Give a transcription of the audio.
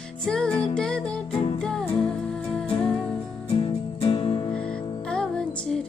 Till the day that I die. I want you.